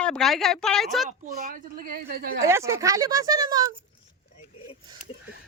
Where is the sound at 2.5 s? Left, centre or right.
Centre.